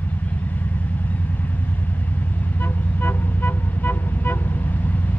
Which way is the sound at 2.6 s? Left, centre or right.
Left.